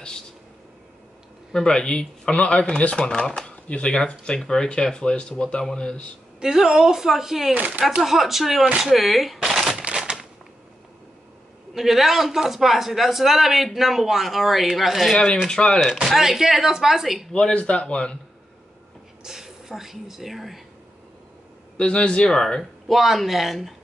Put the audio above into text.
Remember, I'm not opening this one up. So you're going to have to think very carefully as to what that one is. These are all fucking... That's a hot chili one too. Okay, that one's not spicy. So that'll be number one already, right there. You haven't even tried it. I don't care, it's not spicy. What is that one? It's fucking 0. There's no 0. 1 then.